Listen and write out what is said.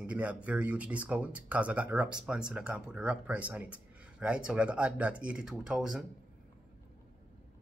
Give me a very huge discount because I got the wrap sponsor that can put the wrap price on it, right? So we're gonna add that 82,000.